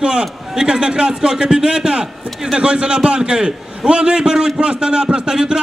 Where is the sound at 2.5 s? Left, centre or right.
Right.